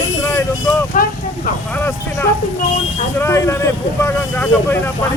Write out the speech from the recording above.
Israel ఉందో, పాలస్తీనా Israel అనే భూభాగం కాకపోయినప్పటికీ.